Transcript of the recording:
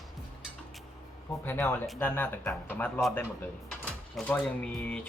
พวก panel และด้านหน้าต่างๆ สามารถลอดได้หมดเลย แล้วก็ยังมี